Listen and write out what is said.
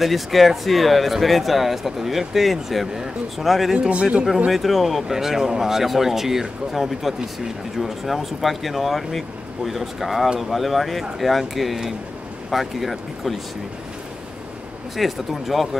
Degli scherzi, l'esperienza è stata divertente. Suonare dentro un metro per un metro per noi è normale. Siamo il circo. Siamo abituatissimi, ti giuro. Suoniamo su palchi enormi, poi idroscalo, valle varie e anche in palchi piccolissimi. Sì, è stato un gioco.